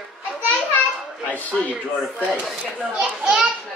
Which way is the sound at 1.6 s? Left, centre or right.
Centre.